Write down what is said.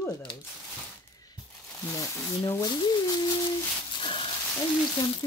Of those. You know what it is. And there's something.